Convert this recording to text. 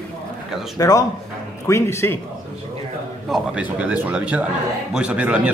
A casa sua. Però, quindi sì. No, ma penso che adesso la vicenda. Allora, vuoi sapere la mia